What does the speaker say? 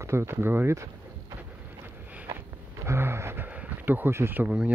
Кто это говорит, кто хочет, чтобы меня.